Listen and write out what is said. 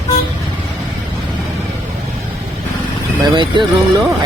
మేమైతే రూమ్లో.